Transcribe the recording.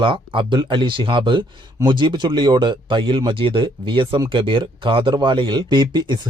Abdul Ali Shihab, Mujeeb Chulliyode, Thayyil Majeed, VSM Kabeer, Khader Valayil, PP.